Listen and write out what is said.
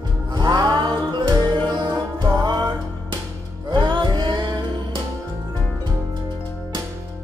I'll play the part again.